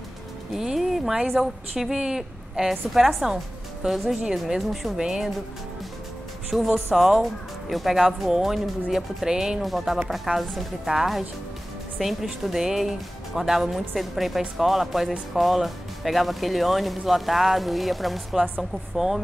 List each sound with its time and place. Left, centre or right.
0.6 s music: centre
1.2 s speech: centre
1.8 s a woman's voice: centre
2.7 s speech: centre
4.6 s speech: centre
4.9 s speech: centre
6.5 s speech: centre
9.6 s speech: centre